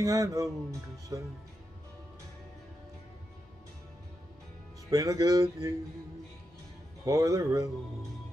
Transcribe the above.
I know to say. It's been a good year for the road.